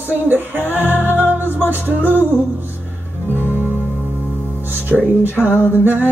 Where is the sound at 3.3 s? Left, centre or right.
Right.